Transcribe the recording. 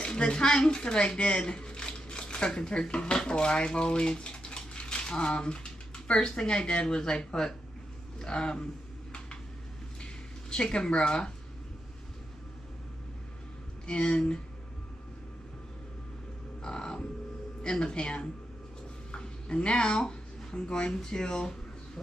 The times that I did cook a turkey before, I've always, first thing I did was I put chicken broth in the pan. And now I'm going to